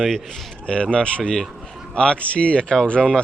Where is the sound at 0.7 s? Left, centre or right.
Left.